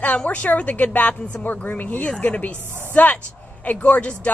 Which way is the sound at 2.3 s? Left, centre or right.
Left.